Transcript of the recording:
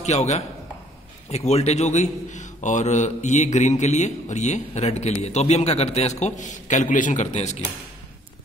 क्या हो गया, एक वोल्टेज हो गई और ये ग्रीन के लिए और ये रेड के लिए। तो अभी हम क्या करते हैं, इसको कैलकुलेशन करते हैं इसकी।